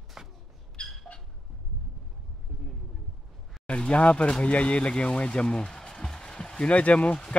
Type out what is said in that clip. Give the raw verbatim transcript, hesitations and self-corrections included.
और यहाँ पर भैया ये लगे हुए हैं जम्मू, you know Jammu.